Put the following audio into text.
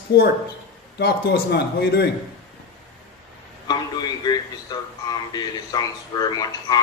Sport. Talk to us, man. How are you doing? I'm doing great, Mr. Bailey. Thanks very much.